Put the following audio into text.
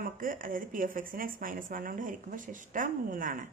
നമുക്ക്, അതായത് P of എക്സിനെ X minus one കൊണ്ട് ഹരിക്കുമ്പോൾ ശിഷ്ടം 3 ആണ്.